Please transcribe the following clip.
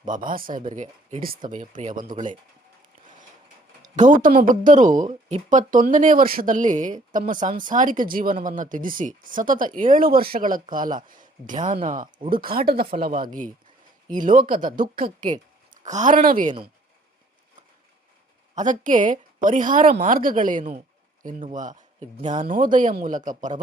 ಬಾಬಾ ಸಾಹೇಬರಿಗೆ ಹಿಡಿಸ್ತವೆ. ಪ್ರಿಯ ಬಂಧುಗಳೇ, ಗೌತಮ ಬುದ್ಧರು 21ನೇ ವರ್ಷದಲ್ಲಿ ತಮ್ಮ ಸಾಂಸಾರಿಕ ಜೀವನವನ್ನು ತ್ಯಜಿಸಿ ಸತತ 7 ವರ್ಷಗಳ ಕಾಲ ಧ್ಯಾನ ಹುಡುಕಾಟದ ಫಲವಾಗಿ ಈ ಲೋಕದ ದುಃಖಕ್ಕೆ ಕಾರಣವೇನು, ಅದಕ್ಕೆ ಪರಿಹಾರ ಮಾರ್ಗಗಳೇನು ಎನ್ನುವ ಜ್ಞಾನೋದಯ ಮೂಲಕ.